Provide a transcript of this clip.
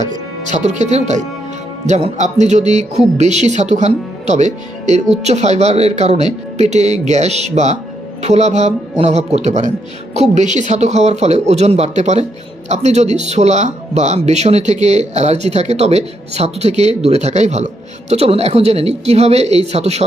থাকে। ছাতুর ক্ষেত্রেও তাই। যেমন আপনি যদি খুব বেশি ছাতু খান তবে এর উচ্চ ফাইবারের কারণে পেটে গ্যাস বা ফোলাভাব অনুভব করতে পারেন। খুব বেশি ছাতু খাওয়ার ফলে ওজন বাড়তে পারে। আপনি যদি ছোলা বা বেসনে থেকে অ্যালার্জি থাকে তবে ছাতু থেকে দূরে থাকাই ভালো। তো চলুন এখন জেনে নিই কীভাবে এই ছাতু।